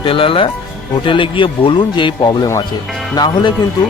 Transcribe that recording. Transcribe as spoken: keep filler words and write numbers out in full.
হোটেলওয়ালা হোটেলে গিয়ে বলুন যে এই প্রবলেম আছে, না হলে কিন্তু।